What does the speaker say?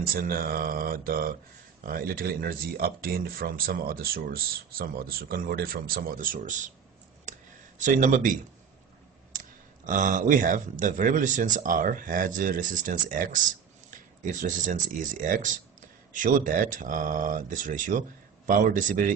Mention the electrical energy obtained from some other source, converted from some other source. So in number B, we have the variable resistance R has a resistance X. Its resistance is X. Show that this ratio power dissipated.